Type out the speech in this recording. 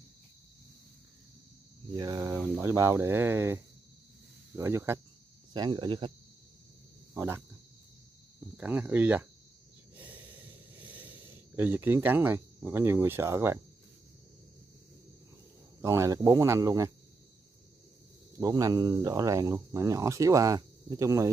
Giờ mình bỏ vô bao để gửi cho khách, sáng gửi cho khách họ đặt. Cắn y da, y kiến cắn này mà có nhiều người sợ các bạn. Con này là có 4 cái nanh luôn nha, 4 nanh rõ ràng luôn mà nhỏ xíu à. Nói chung là.